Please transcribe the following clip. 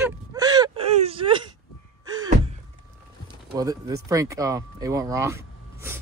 Well, this prank, it went wrong.